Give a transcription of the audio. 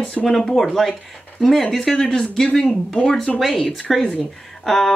To win a board. Like, man, these guys are just giving boards away. It's crazy.